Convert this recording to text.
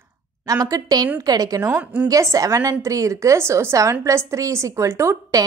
நமக்கு 10 கிடைக்கணும். இங்கே 7 and 3 இருக்குது. So 7 plus 3 is equal to 10.